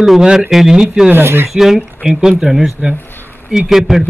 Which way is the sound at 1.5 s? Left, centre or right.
Centre.